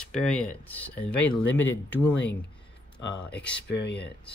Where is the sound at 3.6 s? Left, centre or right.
Left.